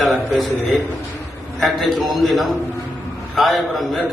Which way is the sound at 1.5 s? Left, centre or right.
Centre.